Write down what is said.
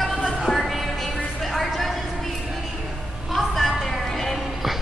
Some of us are video gamers, but our judges, we all sat there and